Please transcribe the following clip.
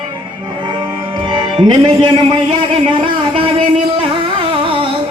ನಿಮಗೇನು ಮೈಯಾಗ ನರ ಅದಾವೇನಿಲ್ಲ.